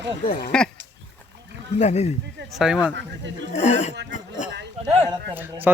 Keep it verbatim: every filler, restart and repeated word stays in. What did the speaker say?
Simon.